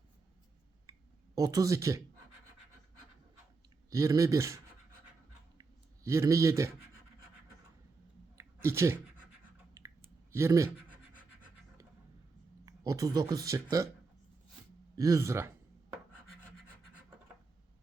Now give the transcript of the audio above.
32, 21, 27, 2, 20, 39 çıktı. 100 lira.